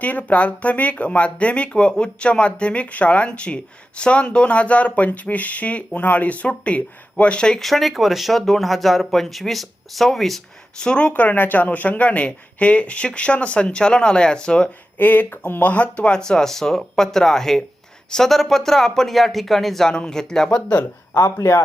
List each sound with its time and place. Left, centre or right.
0.0 s speech: left
7.6 s speech: centre
11.1 s speech: left
14.9 s speech: left; by 20.6 s centre
21.2 s speech: left